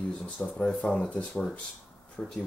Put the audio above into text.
and stuff, but I found that this works pretty